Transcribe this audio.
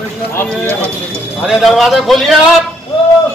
अरे दरवाजा खोलिए आप।